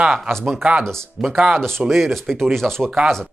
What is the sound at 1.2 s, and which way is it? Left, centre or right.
Speech, centre.